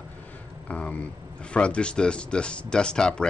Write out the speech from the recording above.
Front. There's this desktop.